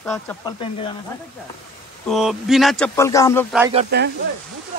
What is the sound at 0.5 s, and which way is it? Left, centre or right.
Speech, centre.